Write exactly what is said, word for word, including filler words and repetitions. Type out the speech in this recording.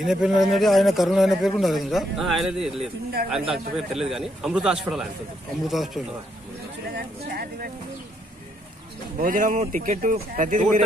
ఈయన పేరు నరేంద్ర రెడ్డి, ఆయన కరుణ ఆయన పేరు నరేంద్ర. ఆయనది లేదు, ఆయన డాక్టర్ పేరు తెలియదు కానీ అమృత హాస్పిటల్ ఆయన. అమృత హాస్పిటల్. భోజనము, టికెట్ ప్రతిదీ.